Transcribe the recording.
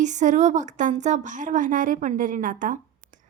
सर्व भक्तांचा भार वाहणारे पंढरीनाथा.